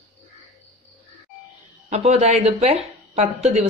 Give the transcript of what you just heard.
അപ്പോൾ ഇതാ ഇതിപ്പോൾ 10 ദിവസം.